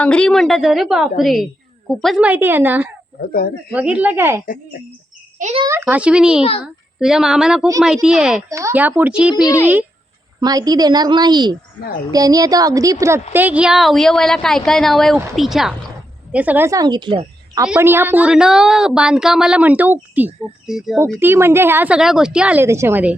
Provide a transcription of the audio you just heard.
आंगरी म्हणतात. अरे बापरे, खूपच माहिती आहे ना. हो तर. बघितलं काय अश्विनी, तुझ्या मामांना खूप माहिती आहे. या पुढची पिढी माहिती देणार नाही. नाही. त्यांनी आता अगदी प्रत्येक या अवयवाला काय काय नाव आहे उक्तीच्या ते सगळं सांगितलं. आपण या पूर्ण बांधकामाला म्हणतो उक्ती. उक्ती किंवा उक्ती म्हणजे ह्या सगळ्या गोष्टी आल्या त्याच्यामध्ये.